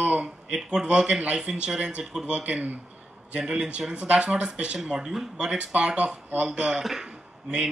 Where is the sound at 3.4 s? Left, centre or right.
Centre.